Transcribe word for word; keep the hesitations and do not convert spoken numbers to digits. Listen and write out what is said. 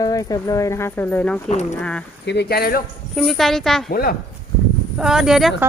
เลยเสิร์ฟเลยนะคะเสิร์ฟเลยน้องคิมนะคะ คิมดีใจเลยลูก คิมดีใจดีใจ หมุนแล้ว เออเดี๋ยวเดี๋ยวขอ